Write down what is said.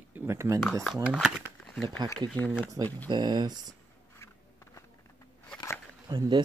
Recommend this one. The packaging looks like this. And this.